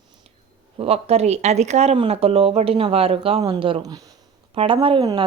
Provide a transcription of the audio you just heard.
ఒకరి అధికారమునకు లోబడిన వారుగా ఉందురు. పడమరయున్న.